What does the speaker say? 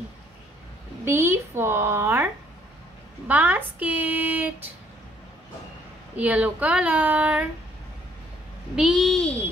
B for basket. Yellow color. B.